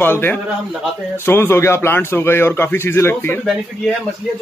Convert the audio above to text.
पालते हैं, हम लगाते हैं, स्टोन्स हो गया, प्लांट्स हो गए और काफी चीजें लगती है। बेनिफिट ये है, मछलियाँ।